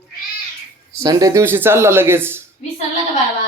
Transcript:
Sunday दिवशी चालला लगेच. विसरला का बाबा?